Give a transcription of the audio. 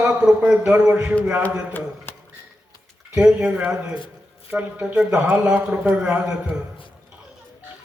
लाख रुपये दरवर्षी व्याज येतं. ते जे व्याज आहे तर त्याचे 10 लाख रुपये व्याज येतं.